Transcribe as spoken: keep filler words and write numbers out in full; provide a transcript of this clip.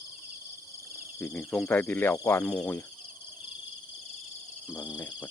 ปีนี้สงสัยติแล้วก่อนหมู่อยู่ เบิ่งเลยเพิ่น